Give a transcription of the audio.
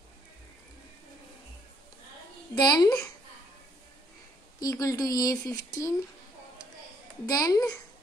Then equal to A15. Then.